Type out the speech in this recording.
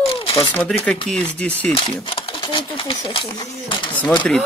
Посмотри, какие здесь эти. Смотри,